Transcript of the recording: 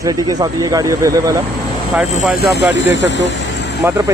के साथ ये गाड़ी अवेलेबल है। साइड प्रोफाइल से आप गाड़ी देख सकते हो, मात्र।